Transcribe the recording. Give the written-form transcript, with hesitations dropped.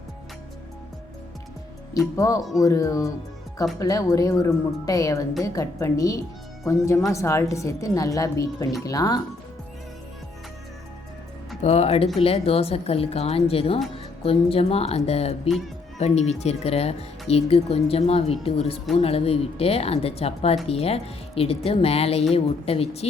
இப்போது ஒரு கப்பில் ஒரே ஒரு முட்டையை வந்து கட் பண்ணி கொஞ்சமாக சால்ட்டு சேர்த்து நல்லா பீட் பண்ணிக்கலாம். இப்போது அடுப்பில் தோசைக்கல் காஞ்சதும் கொஞ்சமாக அந்த பீட் பண்ணி வச்சுருக்கிற எக்கு கொஞ்சமாக விட்டு ஒரு ஸ்பூன் அளவு விட்டு அந்த சப்பாத்தியை எடுத்து மேலேயே ஒட்ட வச்சு.